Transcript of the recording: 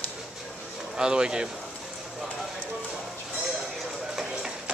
Out of the way, Gabe.